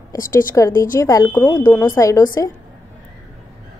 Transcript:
Stitch कर दीजिए Velcro दोनों साइडों से।